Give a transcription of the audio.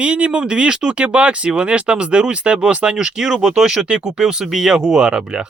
Мінімум 2 штуки баксів. Вони ж там здеруть з тебе останню шкіру, бо то, що ти купив собі Ягуара, блях.